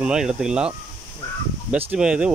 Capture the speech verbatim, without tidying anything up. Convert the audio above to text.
எடுத்துக்கலாம். பெஸ்ட்டு இது.